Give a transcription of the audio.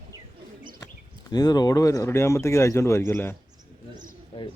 ഇനി ഇത് road ready ആകുമ്പോഴത്തേക്ക് അയച്ചുകൊണ്ട് പോയിരിക്കും അല്ലേ?